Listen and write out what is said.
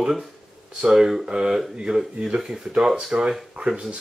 So you're looking for dark sky, crimson.